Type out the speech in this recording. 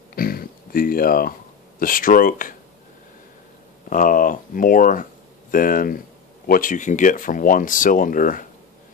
The stroke more than what you can get from one cylinder.